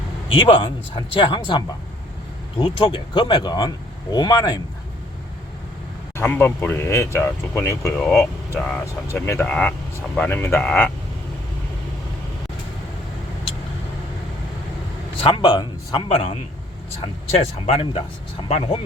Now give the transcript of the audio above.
2번 산채 항산방 두 촉의 금액은 5만원입니다. 3번 뿌리, 자, 주권이 있고요. 자, 산채입니다. 3번입니다. 3번은 산채 3반입니다. 3반.